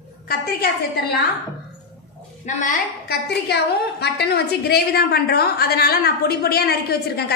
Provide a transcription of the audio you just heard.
கத்திரிக்காய் சேர்த்துடலாம். நம்ம கத்திரிக்காவும் மட்டனும் வச்சு கிரேவி தான் பண்ணுறோம். அதனால் நான் பொடி பொடியாக நறுக்கி வச்சுருக்கேன்.